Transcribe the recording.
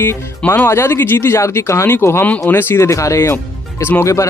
मानो आज़ादी की जीती जागती कहानी को हम उन्हें सीधे दिखा रहे हैं। इस मौके पर।